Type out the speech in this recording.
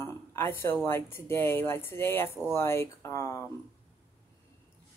I feel like today I feel like